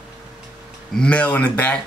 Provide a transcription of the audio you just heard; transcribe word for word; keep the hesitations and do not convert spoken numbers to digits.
Mel in the back.